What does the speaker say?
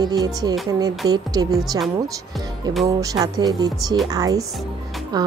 দিয়েছি এখানে 1.5 টেবিল চামচ এবং সাথে দিচ্ছি আইস।